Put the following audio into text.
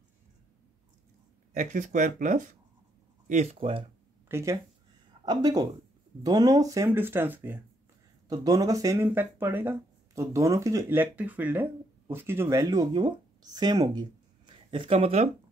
X square plus a square, ठीक है। अब देखो दोनों सेम डिस्टेंस पे है तो दोनों का सेम इम्पैक्ट पड़ेगा, तो दोनों की जो इलेक्ट्रिक फील्ड है उसकी जो वैल्यू होगी वो सेम होगी। इसका मतलब।